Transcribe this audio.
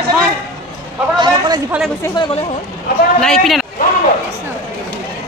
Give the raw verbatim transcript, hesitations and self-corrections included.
হয়, যিফালে গৈছে সেইফালে গ'লে হ'ল। নাই, ইপিনে।